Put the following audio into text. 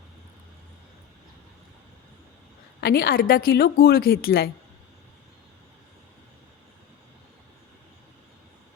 आणि अर्धा किलो गूळ घेतलाय.